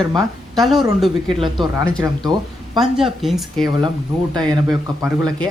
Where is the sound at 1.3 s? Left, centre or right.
Right.